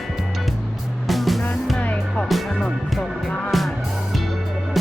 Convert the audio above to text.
ด้านในของถนนทรงวาด